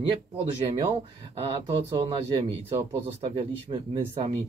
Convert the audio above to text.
Nie pod ziemią, a to, co na ziemi i co pozostawialiśmy my sami.